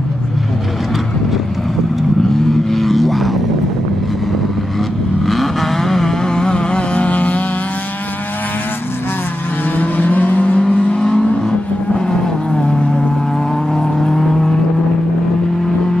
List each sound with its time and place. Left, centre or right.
2.3 s vehicle: centre
5.2 s vehicle: centre; by 7.4 s left
9.8 s vehicle: left
11.0 s vehicle: centre